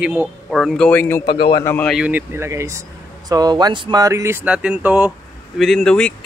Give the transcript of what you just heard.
Himo or ongoing yung paggawa ng mga unit nila, guys. So once ma-release natin to within the week,